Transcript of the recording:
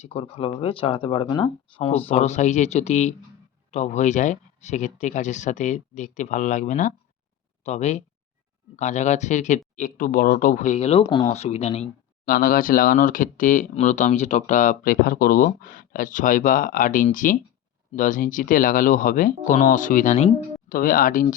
শিকড় ভালোভাবে চালাতে পারবে না, খুব বড় সাইজের যদি টব হয়ে যায় সেক্ষেত্রে গাছের সাথে দেখতে ভালো লাগবে না। তবে গাঁজা গাছের ক্ষেত্রে একটু বড় টব হয়ে গেলেও কোনো অসুবিধা নেই। গাঁদা গাছ লাগানোর ক্ষেত্রে মূলত আমি যে টবটা প্রেফার করব 6 বা 8 ইঞ্চি, 10 ইঞ্চিতে লাগালেও হবে, কোনো অসুবিধা নেই। তবে 8 ইঞ্চি।